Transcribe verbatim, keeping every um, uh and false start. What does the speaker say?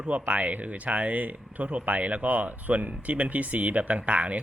ทั่วๆไปคือใช้ทั่วๆไป แล้วก็ส่วนที่เป็น พี สีแบบต่างๆเนี่ย